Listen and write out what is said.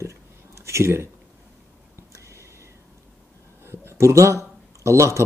Fikir verin. Burada Allah.